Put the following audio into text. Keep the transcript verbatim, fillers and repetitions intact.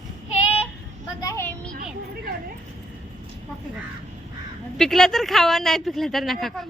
हे बघा, हे मी घेणार. पिकला तर खावा, नाही पिकला तर नका खाऊ.